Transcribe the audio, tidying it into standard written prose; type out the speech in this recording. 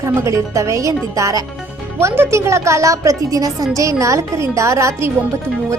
ಕಾರ್ಯಕ್ರಮಗಳಿರ್ತವೆ ಎಂದಿದ್ದಾರೆ. ಒಂದು ತಿಂಗಳ ಕಾಲ ಪ್ರತಿದಿನ ಸಂಜೆ 4ರಿಂದ ರಾತ್ರಿ 9:30.